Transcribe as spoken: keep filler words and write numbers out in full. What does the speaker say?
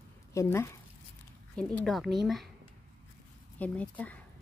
เห็นไหม เห็นอีกดอกนี้ไหม เห็นไหมจ๊ะ